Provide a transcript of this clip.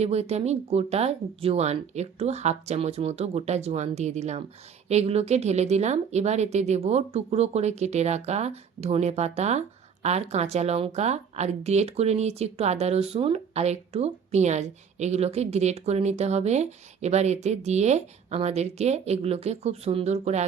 দেবো এতে আমি গোটা জোয়ান, একটু হাফ চামচ মতো গোটা জোয়ান দিয়ে দিলাম। এগুলোকে ঢেলে দিলাম। এবার এতে দেব টুকরো করে কেটে রাখা ধনে পাতা আর কাঁচা লঙ্কা, আর গ্রেট করে নিয়েছি একটু আদা রসুন আর একটু পেঁয়াজ, এগুলোকে গ্রেট করে নিতে হবে। এবার এতে দিয়ে আমাদেরকে এগুলোকে খুব সুন্দর করে।